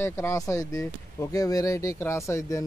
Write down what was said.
Cross అయింది, ఒకే variety cross అయింది అని.